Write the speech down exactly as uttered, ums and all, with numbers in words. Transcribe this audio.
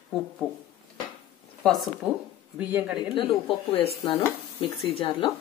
ఉప్పు, పసుపు, బియ్యం కడిగిన పప్పు వేస్తున్నాను మిక్సీ జార్లో.